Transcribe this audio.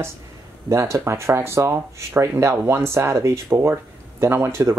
Then I took my track saw, straightened out one side of each board. Then I went to the